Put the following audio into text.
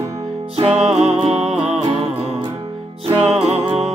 Strong, strong.